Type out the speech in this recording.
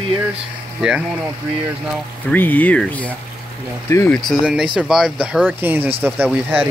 Years. Yeah. Going on 3 years now. 3 years? Yeah. Yeah. Dude, so then they survived the hurricanes and stuff that we've had.